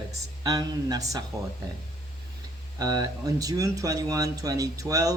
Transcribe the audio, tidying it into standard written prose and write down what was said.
Ang nasakote. On June 21, 2012,